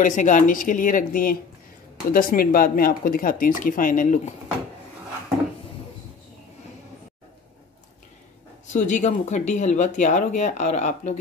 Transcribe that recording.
थोड़े से गार्निश के लिए रख दिए। तो 10 मिनट बाद मैं आपको दिखाती हूँ इसकी फाइनल लुक। सूजी का मुखड्डी हलवा तैयार हो गया और आप लोग।